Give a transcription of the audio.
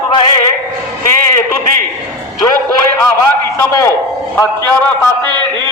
રહે તે હેતુથી જો કોઈ આવા ઈસમો હથિયારો સાથે.